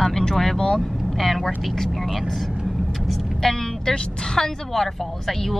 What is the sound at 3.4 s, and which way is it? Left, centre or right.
Speech, centre.